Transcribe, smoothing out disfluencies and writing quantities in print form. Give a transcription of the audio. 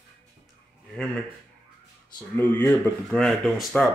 You hear me? It's a new year, but the grind don't stop.